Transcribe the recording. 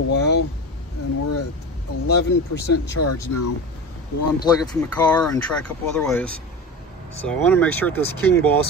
A while, and we're at 11% charge now. We'll unplug it from the car and try a couple other ways. So I want to make sure that this Kingboss